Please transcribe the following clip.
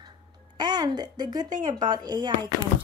And the good thing about AICam